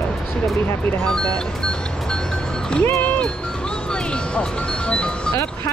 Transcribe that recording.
She's gonna be happy to have that. Yay! Up.